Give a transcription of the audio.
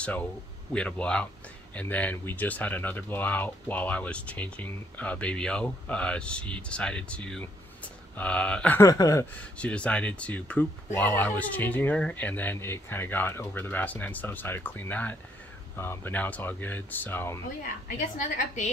So we had a blowout, and then we just had another blowout while I was changing baby O. She decided to poop while I was changing her, and then it kind of got over the bassinet and stuff, so I had to clean that. But now it's all good. So oh yeah, I guess another update.